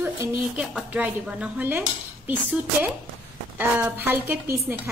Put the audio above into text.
এনেকৈ আঁতৰাই দিব, নহ'লে পিছোতে ভালকৈ পিচ নাখায়।